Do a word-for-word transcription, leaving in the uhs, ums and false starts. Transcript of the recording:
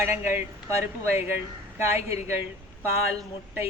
பழங்கள், பருப்பு வகைகள், காய்கறிகள், பால், முட்டை.